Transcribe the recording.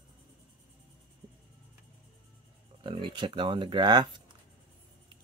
Let me check down the graph.